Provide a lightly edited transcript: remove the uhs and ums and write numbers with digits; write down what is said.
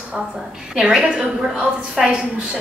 Schatten. Nee, maar ik heb het ook, ik word altijd 25 of